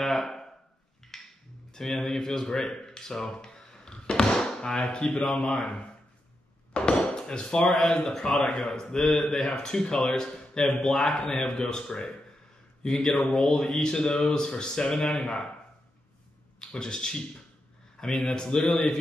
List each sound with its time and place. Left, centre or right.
0.0 s a sound: centre
1.7 s speech: centre
2.9 s a sound: centre
4.8 s speech: left
6.7 s a sound: left
8.0 s speech: centre
8.4 s speech: centre
11.5 s speech: left
16.5 s a man's voice: centre